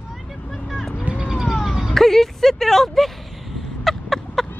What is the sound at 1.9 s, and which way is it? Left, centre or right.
Speech, centre.